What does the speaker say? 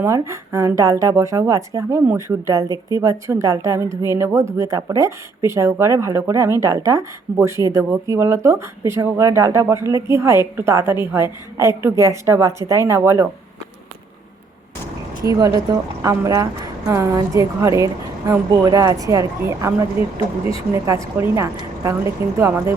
আমার ডালটা বসাবো। আজকে হবে মুসুর ডাল, দেখতেই পাচ্ছ। ডালটা আমি ধুয়ে নেব, ধুয়ে তারপরে প্রেশার কুকারে ভালো করে আমি ডালটা বসিয়ে দেবো। কী বলো তো, প্রেশার কুকারে ডালটা বসালে কি হয়, একটু তাড়াতাড়ি হয় আর একটু গ্যাসটা বাঁচে, তাই না বলো? কী বলো তো, আমরা যে ঘরের বউরা আছি আর কি, আমরা যদি একটু বুঝে শুনে কাজ করি না, তাহলে কিন্তু আমাদের।